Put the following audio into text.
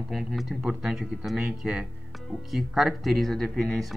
Um ponto muito importante aqui também, que é o que caracteriza a dependência.